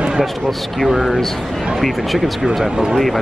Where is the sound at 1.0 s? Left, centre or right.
Centre.